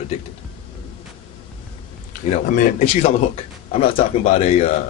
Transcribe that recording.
Addicted. You know, I mean, and she's on the hook. I'm not talking about a